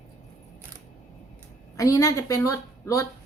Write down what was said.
อันนี้น่าจะเป็นรส